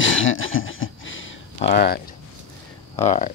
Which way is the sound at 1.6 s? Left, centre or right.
Left.